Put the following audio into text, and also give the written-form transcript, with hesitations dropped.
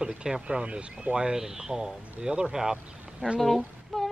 Of the campground is quiet and calm. The other half They're little.